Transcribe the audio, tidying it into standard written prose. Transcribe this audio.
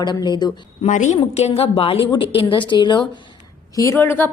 లేదు. మరీ ముఖ్యంగా బాలీవుడ్ ఇండస్ట్రీలో హీరోలుగా.